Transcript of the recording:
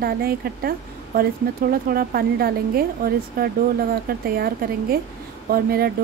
डालें इकट्ठा और इसमें थोड़ा थोड़ा पानी डालेंगे और इसका डो लगाकर तैयार करेंगे। और मेरा डो।